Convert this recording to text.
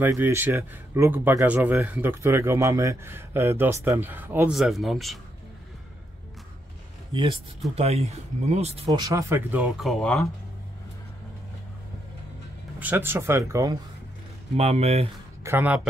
Znajduje się luk bagażowy, do którego mamy dostęp od zewnątrz. Jest tutaj mnóstwo szafek dookoła. Przed szoferką mamy kanapę.